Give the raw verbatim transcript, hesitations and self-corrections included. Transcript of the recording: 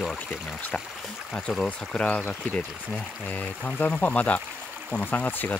日は来てみました。まあ、ちょうど桜が綺麗でですね、えー、丹沢の方はまだこのさんがつしがつ。